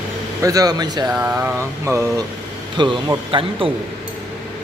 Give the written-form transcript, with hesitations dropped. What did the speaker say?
Bây giờ mình sẽ mở thử một cánh tủ.